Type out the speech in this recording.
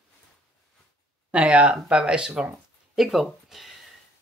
Nou ja, bij wijze van. Ik wel.